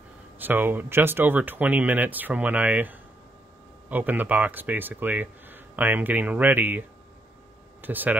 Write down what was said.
So just over 20 minutes from when I opened the box, basically, I am getting ready to set